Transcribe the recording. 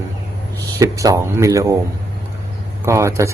12 มิลลิโอห์ม ก็จะ